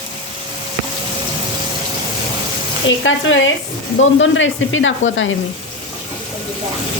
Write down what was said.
एकाच वेळेस दोन दोन रेसिपी दाखवत आहे मी.